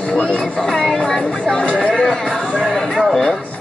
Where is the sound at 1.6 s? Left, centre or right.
Left.